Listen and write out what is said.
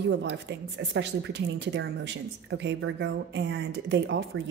You a lot of things, especially pertaining to their emotions, okay, Virgo, and they offer you.